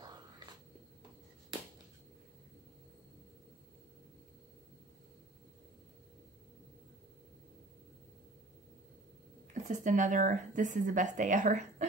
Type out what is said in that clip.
It's just another, this is the best day ever.